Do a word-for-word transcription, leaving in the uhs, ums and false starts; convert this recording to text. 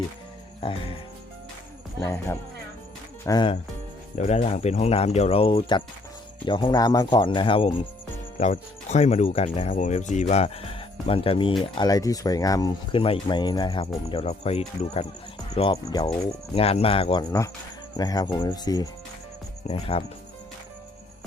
อ่า นะครับ อ่าเดี๋ยวด้านหลังเป็นห้องน้ำเดี๋ยวเราจัด เดี๋ยวห้องน้ำมาก่อนนะครับผม เราค่อยมาดูกันนะครับผม FC ว่า มันจะมีอะไรที่สวยงามขึ้นมาอีกไหมนะครับผมเดี๋ยวเราค่อยดูกันรอบเดี๋ยวงานมาก่อนเนาะนะครับผม FC นะครับ